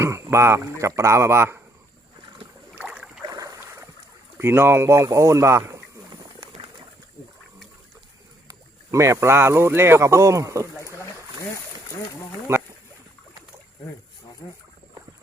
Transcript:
បាទ ចាប់ផ្ដើមហើយបាទ พี่น้องបងប្អូនបាទ แม่ปลาโลดแล้วครับผม។